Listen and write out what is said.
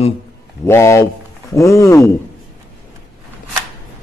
วาฟู